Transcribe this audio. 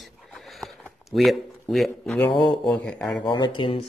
We all, okay, out of all my tins.